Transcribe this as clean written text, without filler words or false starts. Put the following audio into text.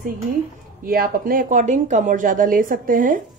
घी, ये आप अपने अकॉर्डिंग कम और ज़्यादा ले सकते हैं।